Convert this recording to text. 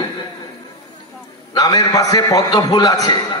নামের পাশে পদ্ম ফুল আছে।